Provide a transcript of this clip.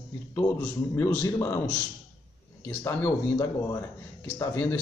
De todos meus irmãos que está me ouvindo agora, que está vendo.